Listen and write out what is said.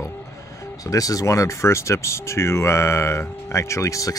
So this is one of the first steps to actually